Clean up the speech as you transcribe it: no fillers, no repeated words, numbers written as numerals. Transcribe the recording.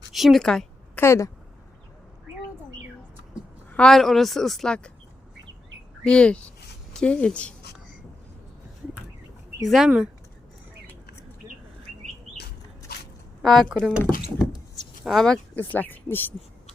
Şimdi kay. Kay da. Hayır, orası ıslak. Bir, iki, üç. Güzel mi? Aa, kurumuş. Aa, bak ıslak. Düştü.